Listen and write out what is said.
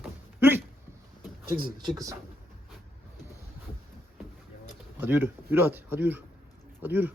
Yürü git. Çek zilli, çek kızım. Hadi yürü. Yürü hadi. Hadi yürü. Hadi yürü.